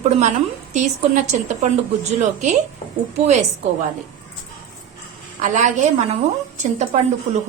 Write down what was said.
ఇప్పుడు మనం తీసుకున్న చింతపండు గుజ్జులోకి ఉప్పు వేసుకోవాలి. అలాగే మనము చింతపండు పులిహోర.